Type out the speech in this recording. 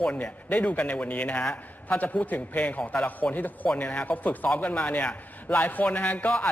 คนเนี่ยได้ดูกันในวันนี้นะฮะถ้าจะพูดถึงเพลงของแต่ละคนที่ทุกคนเนี่ยนะฮะเขาฝึกซ้อมกันมาเนี่ยหลายคนนะฮะก็อาจ